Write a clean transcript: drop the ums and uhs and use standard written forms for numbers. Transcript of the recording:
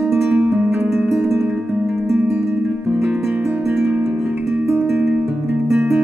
(no speech)